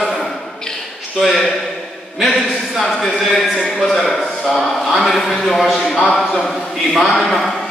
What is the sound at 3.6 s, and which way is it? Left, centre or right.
Speech, centre.